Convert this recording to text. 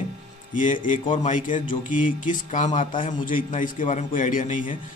ये एक और माइक है जो कि किस काम आता है मुझे इतना इसके बारे में कोई आइडिया नहीं है।